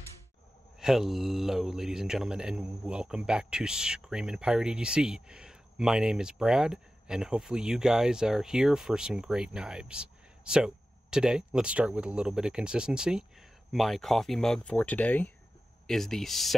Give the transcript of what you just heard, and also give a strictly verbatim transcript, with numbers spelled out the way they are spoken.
Hello, ladies and gentlemen, and welcome back to Screamin' Pirate E D C. My name is Brad, and hopefully you guys are here for some great knives. So today, let's start with a little bit of consistency. My coffee mug for today is the